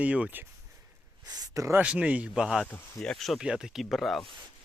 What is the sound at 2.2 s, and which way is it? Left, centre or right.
Speech, centre.